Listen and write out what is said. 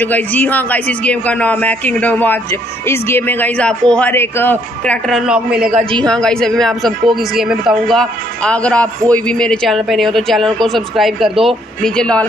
Guys जी हाँ guys, इस game का नाम है किंगडम वॉच। इस गेम में गाइस आपको हर एक करैक्टर अनलॉक मिलेगा। जी हाँ गाइस, अभी मैं आप सबको इस गेम में बताऊंगा। अगर आप कोई भी मेरे चैनल पे नहीं हो तो चैनल को सब्सक्राइब कर दो, नीचे लाल।